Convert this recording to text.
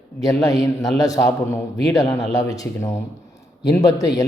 எல்லாம் நல்லா சாப்பிட்ணும், வீடெல்லாம் நல்லா வச்சுக்கணும், இன்பத்தை.